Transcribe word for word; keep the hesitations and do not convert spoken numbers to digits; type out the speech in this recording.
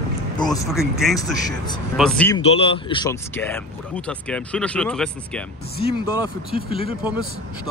Bro, it's fucking Gangster Shit. Aber sieben Dollar ist schon Scam, Bruder. Guter Scam. Schöner, schöner Touristen-Scam. sieben Dollar für Tiefkühl Lidl Pommes.